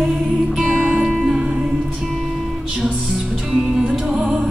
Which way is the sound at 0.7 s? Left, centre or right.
Right.